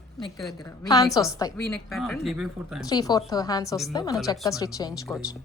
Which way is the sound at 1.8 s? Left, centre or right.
Centre.